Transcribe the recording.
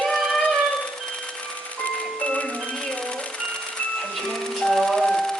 All 룸이요. 당신은 절.